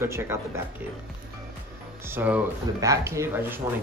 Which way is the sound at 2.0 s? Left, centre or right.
Centre.